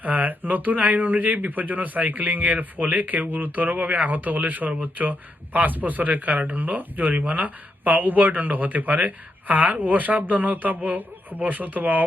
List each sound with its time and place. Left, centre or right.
0.0 s speech: right